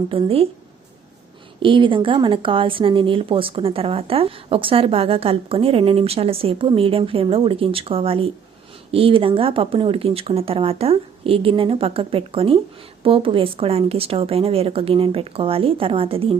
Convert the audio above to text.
ఉంటుంది. ఈ విధంగా మనకు కావాల్సినన్ని నీళ్ళు పోసుకున్న తర్వాత ఒకసారి బాగా కలుపుకొని 2 నిమిషాల సేపు మీడియం ఫ్లేమ్లో ఉడికించుకోవాలి. ఈ విధంగా పప్పుని ఉడికించుకున్న తర్వాత ఈ గిన్నెను పక్కకు పెట్టుకొని పోపు వేసుకోవడానికి స్టవ్ పైన వేరొక గిన్నెను పెట్టుకోవాలి. తర్వాత దీంట్లో